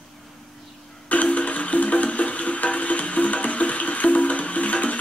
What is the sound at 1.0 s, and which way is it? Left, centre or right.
Music, left.